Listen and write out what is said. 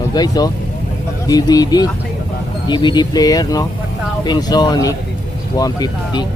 Oh, guys, oh. DVD. DVD player, no? Pensonic 150.